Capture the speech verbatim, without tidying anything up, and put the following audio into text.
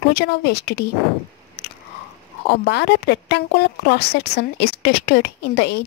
Conclusion of S T D. A bar of rectangular cross section is tested in the.